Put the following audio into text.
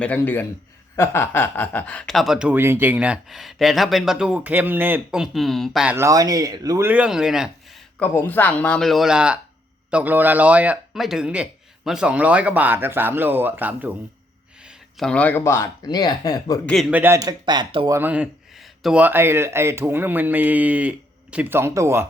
ไปทั้งเดือน ถ้าปลาทูจริง ๆ นะ แต่ถ้าเป็นปลาทูเค็มนี่800นี่รู้เรื่องเลยนะ ก็ผมสั่งมามันโลละ ตกโลละ100อะไม่ถึงดิ มัน200กว่าบาทอะ3 โลอะ3 ถุง200กว่าบาท เนี่ย ผมกินไปได้สัก8 ตัวมั้งตัวไอถุงนึงมันมี12 ตัว